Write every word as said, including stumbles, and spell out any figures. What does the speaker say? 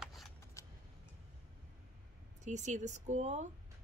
Do you see the school?